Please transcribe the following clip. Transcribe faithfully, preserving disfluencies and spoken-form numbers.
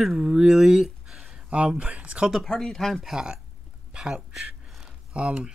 Really, um, it's called the Party Time Pat Pouch. Um.